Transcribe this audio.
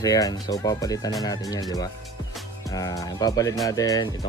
Ayan, so papalitan na natin yan, di ba? Yung papalit natin, itong